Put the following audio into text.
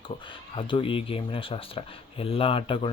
ಅದು ಈ ಗೇಮಿನ ಶಾಸ್ತ್ರ. ಎಲ್ಲ ಆಟಗಳನ್ನ.